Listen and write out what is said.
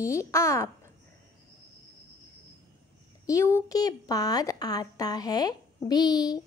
आप। You के बाद आता है भी।